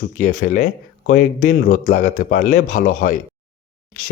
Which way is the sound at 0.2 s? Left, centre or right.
Left.